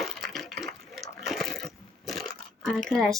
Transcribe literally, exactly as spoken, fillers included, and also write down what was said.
Arkadaşlar.